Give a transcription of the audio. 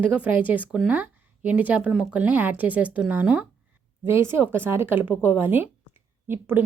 ముందుగా ఫ్రై చేసుకున్న ఎండు చేపల ముక్కల్ని యాడ్ చేసేస్తున్నాను. వేసి ఒక్కసారి కలుపుకోవాలి. ఇప్పుడు.